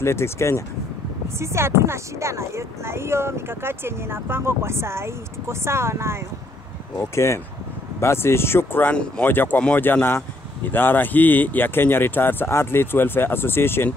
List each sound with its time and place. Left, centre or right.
0.0 s speech: left
1.4 s speech: right
7.0 s speech: left
8.9 s speech: centre
9.3 s speech: left